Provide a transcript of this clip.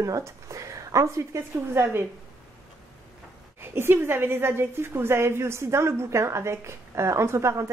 Note. Ensuite, qu'est-ce que vous avez? Ici, vous avez les adjectifs que vous avez vus aussi dans le bouquin avec, entre parenthèses,